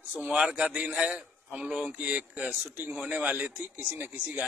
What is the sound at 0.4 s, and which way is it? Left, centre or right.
A man's voice, centre.